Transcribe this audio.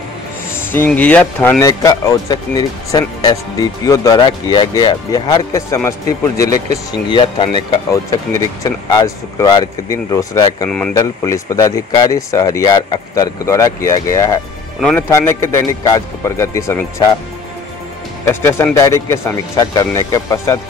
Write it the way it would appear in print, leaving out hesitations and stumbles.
सिंघिया थाने का औचक निरीक्षण एसडीपीओ द्वारा किया गया। बिहार के समस्तीपुर जिले के सिंघिया थाने का औचक निरीक्षण आज शुक्रवार के दिन रोसड़ा के अनुमंडल पुलिस पदाधिकारी शहरियार अख्तर के द्वारा किया गया है। उन्होंने थाने के दैनिक कार्य की प्रगति समीक्षा, स्टेशन डायरी के समीक्षा करने के पश्चात।